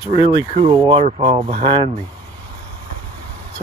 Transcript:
It's a really cool waterfall behind me. It's